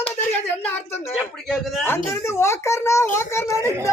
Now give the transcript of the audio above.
தெரியாது என்ன அர்த்தம். எப்படி கேக்குது? அங்க இருந்து ஓக்கர்னா ஓக்கர்னான்னு இந்த.